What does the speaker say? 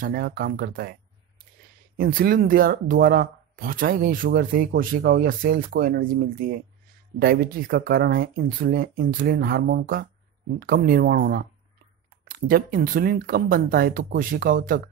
का काम करता है। इंसुलिन द्वारा पहुंचाई गई शुगर से ही कोशिकाओं या सेल्स को एनर्जी मिलती है। डायबिटीज़ का कारण है इंसुलिन हार्मोन का कम निर्माण होना। जब इंसुलिन कम बनता है तो कोशिकाओं तक।